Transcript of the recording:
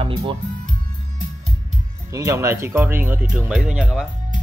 20V. Những dòng này chỉ có riêng ở thị trường Mỹ thôi nha các bác.